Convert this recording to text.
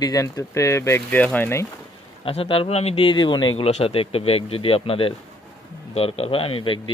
ডিজাইনটাতে bag দেওয়া হয় নাই। আচ্ছা, তারপর আমি দিয়ে দিব না এগুলোর সাথে একটা ব্যাগ, যদি আপনাদের দরকার হয় আমি ব্যাগ দিয়ে।